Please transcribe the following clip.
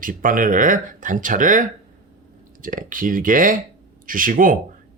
뒷바늘을 단차를 이제 길게 주시고.